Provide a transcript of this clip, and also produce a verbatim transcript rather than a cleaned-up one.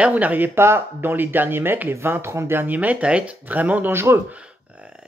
Vous n'arrivez pas dans les derniers mètres, les vingt trente derniers mètres, à être vraiment dangereux.